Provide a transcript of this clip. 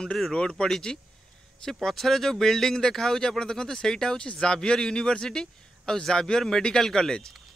Road ପଡ଼ିଛି। ସେ ପଛରେ ଯେଉଁ ବିଲ୍ଡିଂ ଦେଖାହେଉଛି ଆପଣ ଦେଖନ୍ତୁ, ସେଇଟା ହେଉଛି ଜାଭିୟର ୟୁନିଭର୍ସିଟି ଆଉ Xavier medical college.